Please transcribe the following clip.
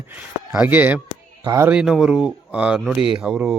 ಹಾಗೆ ಕಾರಿನವರು ನೋಡಿ ಅವರು.